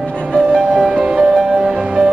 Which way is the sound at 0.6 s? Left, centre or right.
Centre.